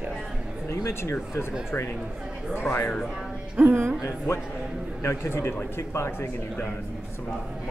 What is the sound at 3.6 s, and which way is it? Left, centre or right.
Speech, right.